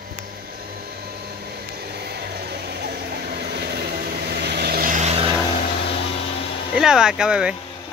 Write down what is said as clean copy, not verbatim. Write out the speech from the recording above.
Y la vaca, bebé.